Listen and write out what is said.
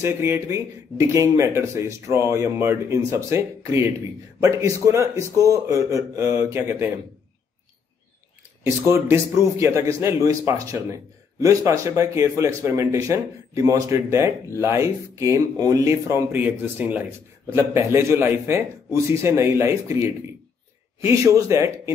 से क्रिएट हुई? Decaying matter से, स्ट्रॉ या मड, इन सब से क्रिएट हुई। बट इसको ना, इसको क्या कहते हैं, इसको डिस्प्रूव किया था किसने? लुइस पास्चर ने। Louis Pasteur by careful experimentation demonstrate that life came only from pre existing life. मतलब पहले जो लाइफ है उसी से नई लाइफ क्रिएट हुई। He shows that in